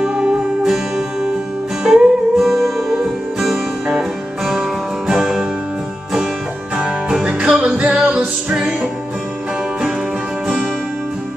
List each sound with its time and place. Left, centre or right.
0.0 s music: centre
1.8 s music: centre
5.1 s music: centre
7.2 s music: right
8.5 s music: centre